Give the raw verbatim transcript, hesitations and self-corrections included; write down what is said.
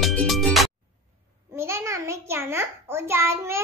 मेरा नाम है क्याना और आज मैं।